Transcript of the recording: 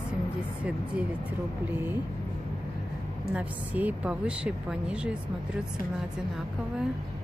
79 рублей. На все, и повыше, и пониже. Я смотрю, цена одинаковая.